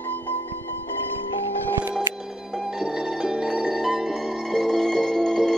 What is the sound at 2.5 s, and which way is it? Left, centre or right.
Music, centre.